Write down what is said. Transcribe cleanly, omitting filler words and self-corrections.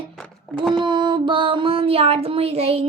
Bunu babamın yardımıyla.